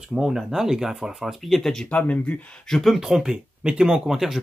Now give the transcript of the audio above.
Parce que moi, Onana, les gars, il faut expliquer. Peut-être j'ai pas même vu. Je peux me tromper. Mettez-moi en commentaire, je